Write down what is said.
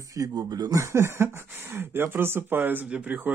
Фигу, блин. Я просыпаюсь, мне приходит.